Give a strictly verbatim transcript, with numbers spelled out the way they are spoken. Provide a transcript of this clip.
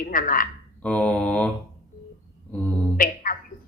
นนั่นล่ะ อ๋อ อืม แปดเก้า